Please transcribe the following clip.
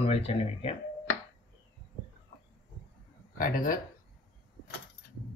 വെളിച്ചെണ്ണ ഒഴിക്കാം. കടുക്.